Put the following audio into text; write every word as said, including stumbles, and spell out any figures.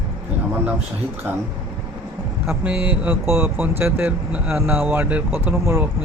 আমার নাম শাহিদ খান। আপনি আহ, ক- পঞ্চায়েতের না- না ওয়ার্ডের কত নম্বর আপনি?